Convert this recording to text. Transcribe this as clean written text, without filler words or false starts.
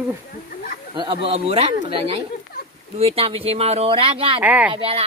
Abu-aburan mabela nyai. Duitna bisi maroragan. Bela.